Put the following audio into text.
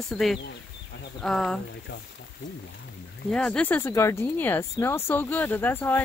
Yeah, this is a gardenia. Smells so good. That's how I